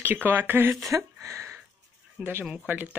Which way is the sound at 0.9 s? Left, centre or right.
Right.